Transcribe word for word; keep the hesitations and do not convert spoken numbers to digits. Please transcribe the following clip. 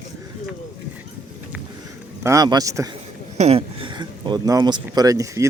Та, бачите, в одному з попередніх відео.